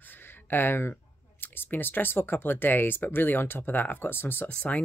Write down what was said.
It's been a stressful couple of days, but really on top of that, I've got some sort of